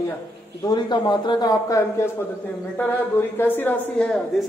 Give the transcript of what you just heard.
दूरी का मात्रक आपका MKS पद्धति में मीटर है। दूरी कैसी राशि है? अदिश।